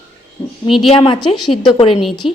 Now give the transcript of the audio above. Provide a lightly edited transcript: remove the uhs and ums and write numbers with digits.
Medium আঁচে সিদ্ধ করে নিয়েছি।